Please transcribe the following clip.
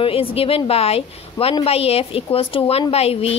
Is given by 1 by F equals to 1 by V.